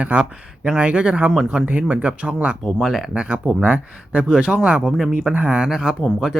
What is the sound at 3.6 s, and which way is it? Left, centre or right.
Speech, right.